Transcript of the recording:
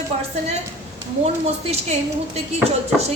পার্সনের মন মস্তিষ্কে এই মুহূর্তে কি চলছে, সে।